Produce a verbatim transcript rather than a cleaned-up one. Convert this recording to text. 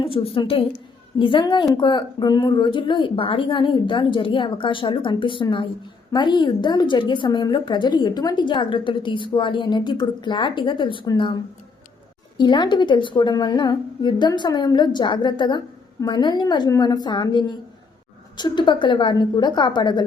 చూస్తుంటే నిజంగా ఇంకో రెండు మూడు రోజుల్లో భారీగానే యుద్ధాలు జరిగే అవకాశాలు కనిపిస్తున్నాయి. మరి ఈ యుద్ధాలు జరిగే సమయంలో ప్రజలు ఎటువంటి జాగ్రత్తలు తీసుకోవాలి అనేది ఇప్పుడు క్లారిటీగా తెలుసుకుందాం. ఇలాంటివి తెలుసుకోవడం వలన యుద్ధం సమయంలో జాగ్రత్తగా మనల్ని మరియు మన ఫ్యామిలీని, చుట్టుపక్కల వారిని కూడా కాపాడగలం.